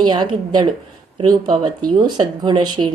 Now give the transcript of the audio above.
ಯಾಗಿದ್ದಳು. ರೂಪವತಿಯೂ ಸದ್ಗುಣಶೀಲೆಯೂ.